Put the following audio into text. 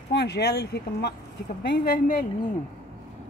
Congela, ele fica bem vermelhinho.